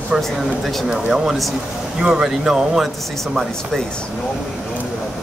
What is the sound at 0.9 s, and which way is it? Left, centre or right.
Speech, centre.